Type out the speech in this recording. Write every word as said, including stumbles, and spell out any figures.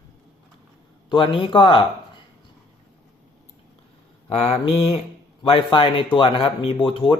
ตัวนี้ก็ มี Wi-Fi ในตัวนะครับ มีบลูทูธ